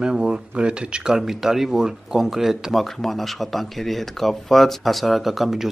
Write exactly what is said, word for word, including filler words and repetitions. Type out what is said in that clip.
Եմ, որ գրեթե չկար մի տարի, որ կոնկրետ մաքրման աշխատանքների հետ կապված հասարակական։